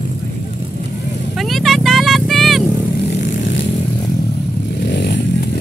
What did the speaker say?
Pangitag dalan tin!